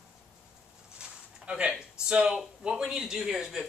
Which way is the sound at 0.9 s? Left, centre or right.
Centre.